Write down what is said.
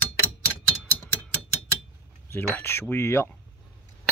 زيد واحد شوية.